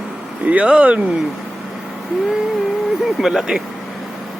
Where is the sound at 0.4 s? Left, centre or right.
Right.